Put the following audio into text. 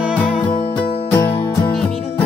君。